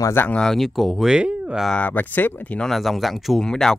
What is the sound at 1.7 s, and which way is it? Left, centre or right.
Speech, left.